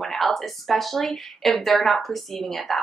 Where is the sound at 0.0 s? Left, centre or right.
Centre.